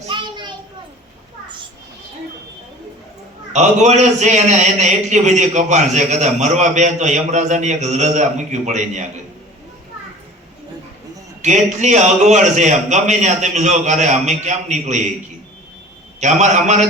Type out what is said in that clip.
અગવડ જ છે એને એટલી બધી કપાણ છે, કદાચ મરવા બે તો યમરાજાની એક રજા મૂકવી પડે એની આગળ. કેટલી અગવડ છે એમ ગમે ત્યાં તમે જો, અરે અમે કેમ નીકળી શકીએ કે અમારે.